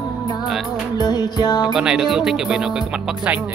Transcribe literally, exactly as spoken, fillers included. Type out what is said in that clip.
Đấy. Con này được yêu thích bởi vì nó có cái mặt quắc xanh.